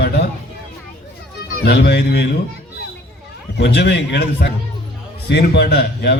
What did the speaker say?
పాట 45,000. కొంచెమే ఇంకేడది sir. Scene పాట 50.